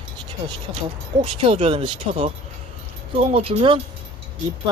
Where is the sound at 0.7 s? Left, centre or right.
Centre.